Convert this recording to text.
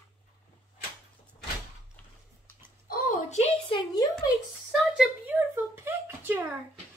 Oh, Jason, you made such a beautiful picture.